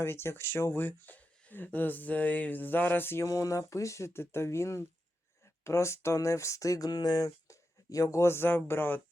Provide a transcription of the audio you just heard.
Навіть якщо ви зараз йому напишете, то він просто не встигне його забрати.